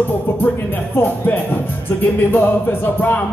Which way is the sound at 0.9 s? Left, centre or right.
Left.